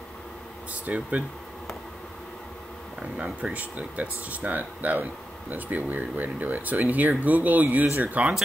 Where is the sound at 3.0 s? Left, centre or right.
Right.